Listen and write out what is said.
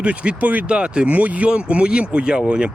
Будуть відповідати моїм уявленням.